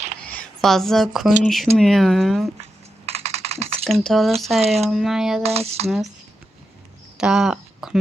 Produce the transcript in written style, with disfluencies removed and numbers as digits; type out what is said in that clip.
Fazla konuşmuyorum. Sıkıntı olursa yorumlar yazarsınız. Daha.